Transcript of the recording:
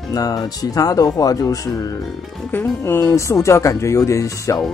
那其他的话就是 OK，塑胶感觉有点小。